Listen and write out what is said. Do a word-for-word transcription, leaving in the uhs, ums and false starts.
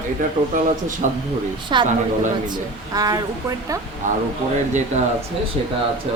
এটা টোটাল আছে সাত ভরি, কানে সাত ভরি গলায় মিলে। আর উপরেরটা? আর উপরের যেটা আছে সেটা আছে।